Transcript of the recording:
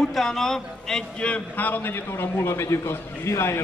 Utána egy 3/4 óra múlva megyünk a Világ.